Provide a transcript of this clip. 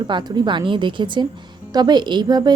পাতুরি বানিয়ে দেখেছেন, তবে এইভাবে।